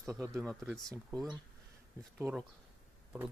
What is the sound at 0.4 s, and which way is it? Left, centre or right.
Speech, centre.